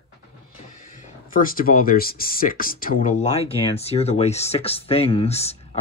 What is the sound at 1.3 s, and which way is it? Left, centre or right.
Speech, left.